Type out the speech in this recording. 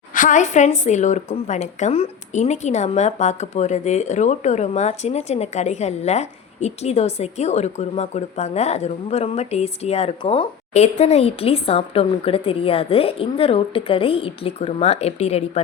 Hi friends, எல்லோருக்கும் வணக்கம். இன்றைக்கி நாம் பார்க்க போகிறது ரோட்டோரமாக சின்ன சின்ன கடைகளில் இட்லி தோசைக்கு ஒரு குருமா கொடுப்பாங்க. அது ரொம்ப ரொம்ப டேஸ்டியாக இருக்கும். எத்தனை இட்லி சாப்பிட்டோம்னு கூட தெரியாது. இந்த ரோட்டு கடை இட்லி குருமா எப்படி ரெடி